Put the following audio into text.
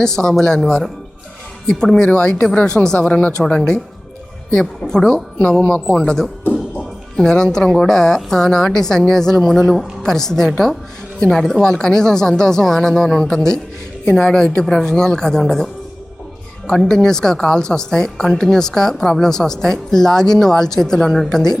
స్వాములు అనేవారు. ఇప్పుడు మీరు IT professionals ఎవరైనా చూడండి, ఎప్పుడూ నవ్వు మొక్కు ఉండదు. నిరంతరం కూడా ఆనాటి సన్యాసులు మునులు పరిస్థితి ఏంటో ఈనాడు వాళ్ళు కనీసం సంతోషం ఆనందం అని ఉంటుంది. ఈనాడు IT ప్రొఫెషనల్కి అది ఉండదు. కంటిన్యూస్గా కాల్స్ వస్తాయి, కంటిన్యూస్గా ప్రాబ్లమ్స్ వస్తాయి. లాగిన్ వాళ్ళ చేతిలోనే ఉంటుంది.